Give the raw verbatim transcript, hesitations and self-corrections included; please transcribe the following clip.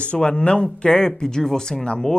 Pessoa não quer pedir você em namoro.